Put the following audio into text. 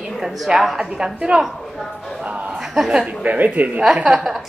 In kan hria a dik ang tiraw? La dik ve mai thei ni.